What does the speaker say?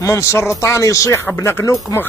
من سرطان يصيح بنقنوق.